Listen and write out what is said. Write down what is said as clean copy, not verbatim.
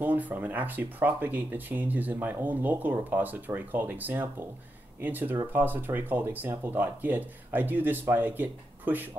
Clone from and actually propagate the changes in my own local repository called example into the repository called example.git. I do this by a git push.